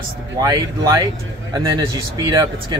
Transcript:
Wide light, and then as you speed up, it's going